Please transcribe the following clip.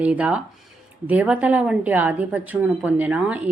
లేదా దేవతల వంటి ఆధిపత్యమును పొందిన.